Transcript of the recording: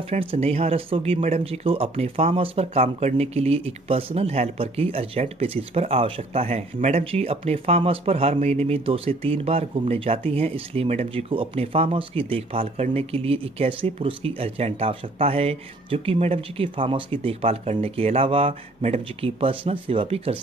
Friends, Neha Rastogi madam जी को अपने farm house पर काम करने के लिए एक पर्सनल हेल्पर की अर्जेंट बेसिस पर आवश्यकता है। मैडम जी अपने फार्म हाउस पर हर महीने में 2 से 3 बार घूमने जाती हैं, इसलिए मैडम जी को अपने फार्म हाउस की देखभाल करने के लिए एक ऐसे पुरुष की अर्जेंट आवश्यकता है जो कि मैडम जी के फार्म हाउस की देखभाल करने के अलावा मैडम जी की पर्सनल सेवा भी कर।